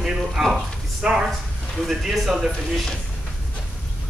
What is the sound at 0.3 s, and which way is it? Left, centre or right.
Speech, centre.